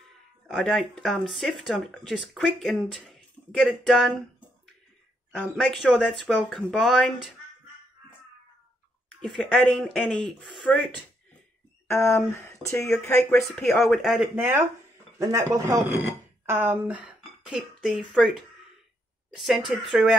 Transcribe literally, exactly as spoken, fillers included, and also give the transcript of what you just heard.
I don't um, sift, I'm just quick and get it done. Um, make sure that's well combined. If you're adding any fruit um, to your cake recipe, I would add it now, and that will help um, keep the fruit scented throughout.